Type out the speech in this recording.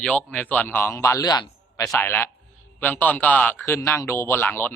ยกในส่วนของบานเลื่อนไปใส่แล้ว เบื้องต้นก็ขึ้นนั่งดูบนหลังรถ